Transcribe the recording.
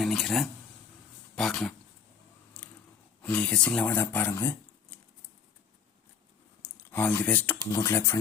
நினைக்கிறேன். பார்க்கலாம். உங்கள் கெஸ்ஸிங்கில் வரதா பாருங்கள். All the best, good luck friends.